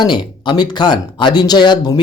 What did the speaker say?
अमित खान आदींच्या यात भूमिका.